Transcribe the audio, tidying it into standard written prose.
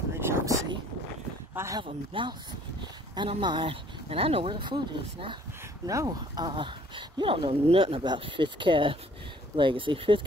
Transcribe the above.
The jump, see? I have a mouth and a mind, and I know where the food is now. No, you don't know nothing about Fifth Cav Legacy. Fifth.